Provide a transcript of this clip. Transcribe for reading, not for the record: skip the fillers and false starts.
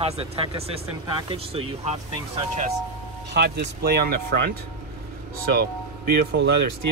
Has the tech assistant package, so you have things such as HUD display on the front. So beautiful leather steering.